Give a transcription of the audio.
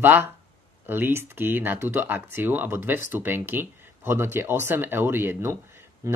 Dva lístky na túto akciu, alebo dve vstupenky v hodnote 8 eur jednu.